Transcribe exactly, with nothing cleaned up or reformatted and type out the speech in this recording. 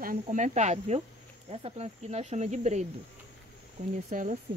No comentário, viu? Essa planta aqui nós chamamos de bredo. Conheço ela assim.